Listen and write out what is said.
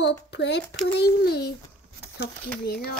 워프의 프레임을 적기 위해서.